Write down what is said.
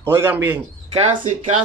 Oigan bien, casi, casi.